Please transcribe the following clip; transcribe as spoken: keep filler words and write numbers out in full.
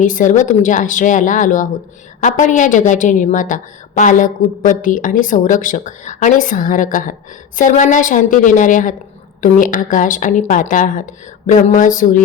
सर्व तुमच्या आश्रयाला आलो आहोत. आपण या जगाचे निर्माता, पालक, उत्पत्ती आणि संरक्षक आणि संहारक आहात. सर्वांना शांती देणारे आहात. तुम्ही आकाश आणि पाताळ आहात. ब्रह्म, सूर्य.